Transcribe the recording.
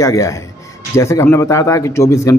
गया है। जैसे कि हमने बताया था कि 24 घंटे।